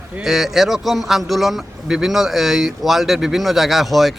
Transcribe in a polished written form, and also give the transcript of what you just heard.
এরকম আন্দোলন বিভিন্ন এই ওয়ার্ল্ডের বিভিন্ন জায়গায় হয়।